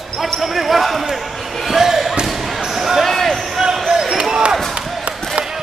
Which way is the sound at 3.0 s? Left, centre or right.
Centre.